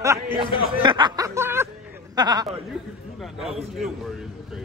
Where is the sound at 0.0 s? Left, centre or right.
Centre.